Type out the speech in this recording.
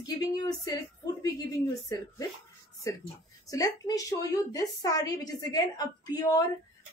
Giving you silk, would be giving you silk with silk mark. So let me show you this saree, which is again a pure